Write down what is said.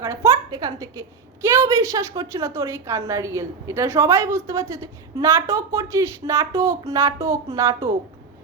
ফট এখান থেকে। কেউ বিশ্বাস করছে না তোর এই কান্না রিয়েল, এটা সবাই বুঝতে পারছে। তুই নাটক করছিস, নাটক নাটক নাটক।